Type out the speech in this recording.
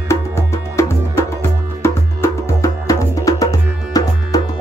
(no speech)